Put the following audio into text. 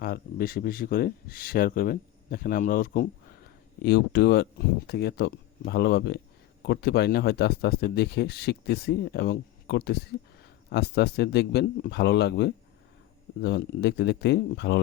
আর বেশি বেশি করে শেয়ার করবেন। দেখেন আমরা ওরকম ইউটিউবার থেকে তো ভালোভাবে করতে পারি না, হয়তো আস্তে আস্তে দেখে শিখতেছি এবং করতেছি। আস্তে আস্তে দেখবেন ভালো লাগবে, যেমন দেখতে দেখতে ভালো।